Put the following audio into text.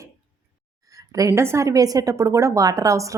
రెండోసారి వేసేటప్పుడు కూడా వాటర్ అవసరం.